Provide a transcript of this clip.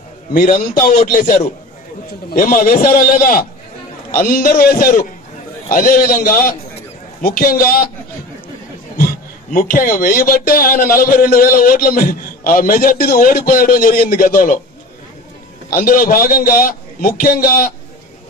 మీరంతా ఓట్లేశారు. ఏమ్మా వేశారా లేదా? అందరూ వేశారు. అదేవిధంగా ముఖ్యంగా వేయబట్టే ఆయన 42,000 ఓట్ల మెజార్టీ ఓడిపోయడం జరిగింది గతంలో. అందులో భాగంగా ముఖ్యంగా.